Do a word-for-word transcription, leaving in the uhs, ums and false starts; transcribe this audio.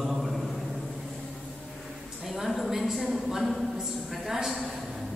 I want to mention one Mister Prakash.